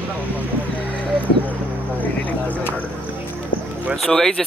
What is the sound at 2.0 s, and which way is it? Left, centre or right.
Music, left.